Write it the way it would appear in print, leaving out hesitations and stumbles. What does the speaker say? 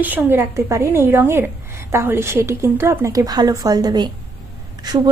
সঙ্গে রাখতে পারেন এই রঙের, তাহলে সেটি কিন্তু আপনাকে ভালো ফল দেবে। শুভ।